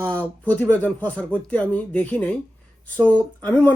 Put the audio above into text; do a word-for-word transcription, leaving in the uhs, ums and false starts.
প্রতিবেদন প্রচার করতে আমি দেখি নাই। সো আমি মনে